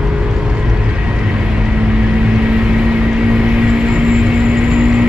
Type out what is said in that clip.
(no speech)